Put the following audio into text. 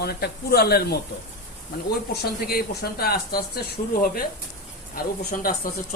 অনেকটা কুড়ালের মতো, মানে ওই পোর্শন থেকে এই পোর্শনটা আস্তে আস্তে শুরু হবে আর ওই পোর্শনটা আস্তে আস্তে।